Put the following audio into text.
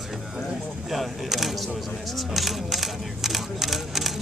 Yeah, it's always nice, especially in this venue, for